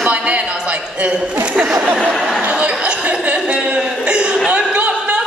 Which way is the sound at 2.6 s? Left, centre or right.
Right.